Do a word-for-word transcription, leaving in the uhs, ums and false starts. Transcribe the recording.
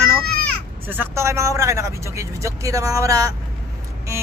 Ano? So sakto kay mga kabra kay naka-video video kita mga kabra.